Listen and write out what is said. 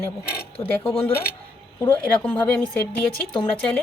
নেব। তো দেখো বন্ধুরা, পুরো এরকমভাবে আমি শেপ দিয়েছি। তোমরা চাইলে।